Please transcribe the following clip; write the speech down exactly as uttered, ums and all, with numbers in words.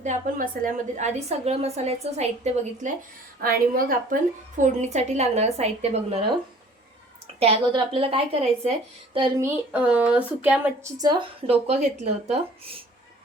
ते आपण मसाल्यामध्ये आधी सगळं मसाल्याचं साहित्य बघितलं आहे आणि मग आपण फोडणीसाठी लागणारं साहित्य बघणार आहोत. त्या अगोदर आपल्याला काय करायचं आहे, तर मी सुक्या मच्छीचं डोकं घेतलं होतं.